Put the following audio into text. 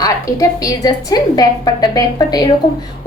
আর এটা পেয়ে যাচ্ছেন ব্যাক পার্টটা। ব্যাক পার্টটা এরকম।